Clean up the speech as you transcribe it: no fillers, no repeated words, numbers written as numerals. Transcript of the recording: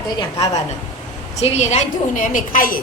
કર્યા ખાવાના. જેવી રાંધ્યું ને અમે ખાઈએ.